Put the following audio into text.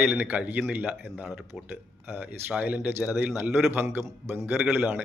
ഇസ്രായേലിന് കഴിയുന്നില്ല എന്നാണ് റിപ്പോർട്ട്. ഇസ്രായേലിന്റെ ജനതയിൽ നല്ലൊരു പങ്കും ബങ്കറുകളിലാണ്.